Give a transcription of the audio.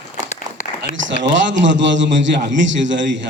आणि सर्वात महत्त्वाचं म्हणजे आम्ही शेजारी. ह्या.